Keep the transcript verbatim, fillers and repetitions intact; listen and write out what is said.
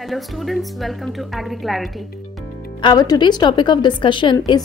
Hello students, welcome to AgriClarity. Our today's topic of discussion is